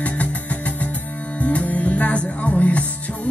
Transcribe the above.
You know the lies I always told.